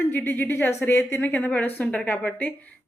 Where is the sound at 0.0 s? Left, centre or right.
Left.